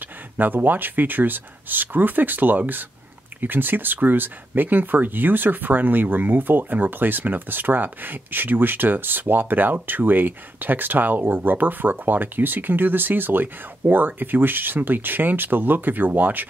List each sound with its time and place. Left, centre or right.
0.4 s speech: right